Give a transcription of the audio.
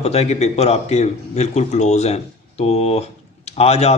पता है कि पेपर आपके बिल्कुल क्लोज़ हैं, तो आज आप।